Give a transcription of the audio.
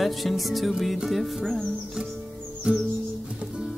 Imagines to be different.